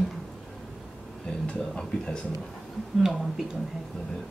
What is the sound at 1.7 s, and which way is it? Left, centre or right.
Speech, centre.